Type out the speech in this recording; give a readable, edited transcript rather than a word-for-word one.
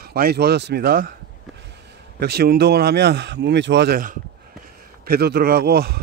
많이 좋아졌습니다. 역시 운동을 하면 몸이 좋아져요. 배도 들어가고.